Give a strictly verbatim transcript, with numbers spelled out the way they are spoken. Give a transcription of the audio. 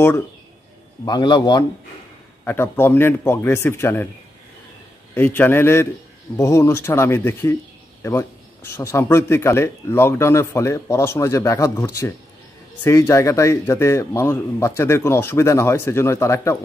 Bangla one একটা prominent progressive channel. এই চ্যানেলের বহু অনুষ্ঠান আমি দেখি এবং সাম্প্রতিককালে লকডাউনের ফলে পড়াশোনায় যে ব্যাঘাত ঘটছে, সেই জায়গাটাই যাতে মানুষ বাচ্চাদের কোনো অসুবিধা না হয়, সেজন্য তারা একটা।